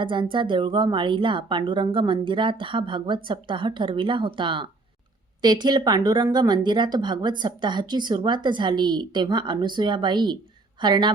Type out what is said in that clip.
महाराजांचा देऊळगाव माळीला पांडुरंग मंदिरात हा भागवत सप्ताह ठरविला होता. तेथील पांडुरंग मंदिरात भागवत सप्ताहाची सुरुवात झाली तेव्हा अनुसुयाबाई हरणा.